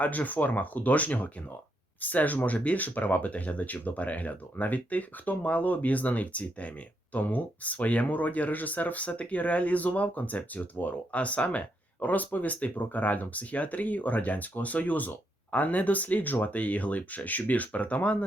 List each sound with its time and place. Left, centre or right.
0.0 s speech: left